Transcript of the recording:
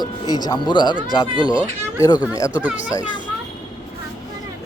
এই জাম্বুরার জাতগুলো এরকমই, এতটুকু সাইজ।